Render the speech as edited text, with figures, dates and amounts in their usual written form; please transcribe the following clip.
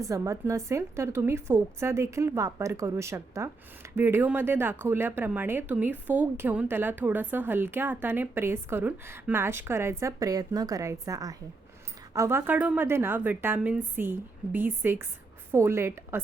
जमत नसेल तर तुम्ही फोकचा देखील वापर करू शकता. व्हिडिओमध्ये दाखवल्याप्रमाणे तुम्ही फोक घेऊन त्याला थोडंसं हलक्या हाताने प्रेस करून मॅश करायचा प्रयत्न करायचा आहे. अवाकाडोमध्ये ना vitamin C, B6, folate.